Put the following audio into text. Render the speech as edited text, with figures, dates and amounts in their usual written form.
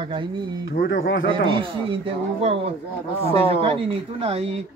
Ka ini iin nte vixi, iin nte uva o. Nte yukan ni niꞌi tu na iin.